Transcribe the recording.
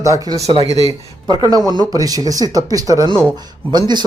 ದಾಖಲಿಸಲಾಗಿದೆ. ಪ್ರಕರಣವನ್ನು ಪರಿಶೀಲಿಸಿ ತಪ್ಪಿತಸ್ಥರನ್ನು ಬಂಧಿಸ.